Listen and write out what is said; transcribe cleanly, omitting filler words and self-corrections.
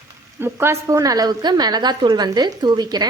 3/4 spoon அளவுக்கு மிளகாத்தூள் வந்து தூவிக்கிறேன்.